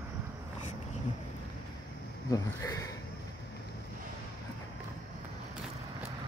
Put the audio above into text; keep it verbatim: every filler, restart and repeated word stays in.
Так.